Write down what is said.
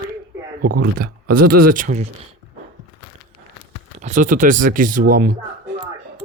O kurde, a co to za ciąg? A co to jest jakiś złom?